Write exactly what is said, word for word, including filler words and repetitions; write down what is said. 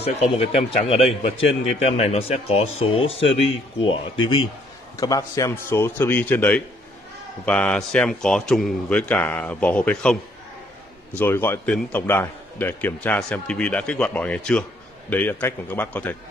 Sẽ có một cái tem trắng ở đây và trên cái tem này nó sẽ có số series của ti vi. Các bác xem số series trên đấy và xem có trùng với cả vỏ hộp hay không, rồi gọi đến tổng đài để kiểm tra xem ti vi đã kích hoạt bảo hành hay chưa. Đấy là cách mà các bác có thể.